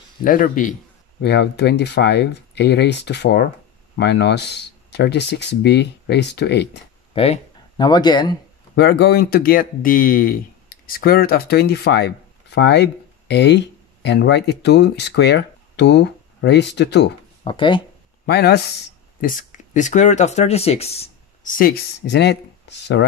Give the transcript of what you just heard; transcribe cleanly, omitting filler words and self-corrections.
Letter B, we have 25a raised to 4 minus 36b raised to 8. Okay, now again, we are going to get the square root of 25, 5a, and write it to square 2 raised to 2. Okay, minus this the square root of 36, 6, isn't it? So